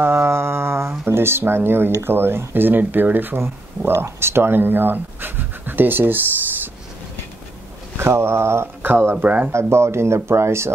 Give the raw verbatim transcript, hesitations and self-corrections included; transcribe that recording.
This is my new ukulele. Isn't it beautiful? Wow, it's turning me on. This is Kala Kala brand. I bought in the price.